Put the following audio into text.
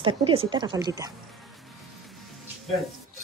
Está curiosita la faldita.